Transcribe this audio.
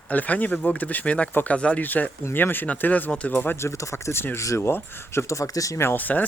Ale fajnie by było, gdybyśmy jednak pokazali, że umiemy się na tyle zmotywować, żeby to faktycznie żyło, żeby to faktycznie miało sens.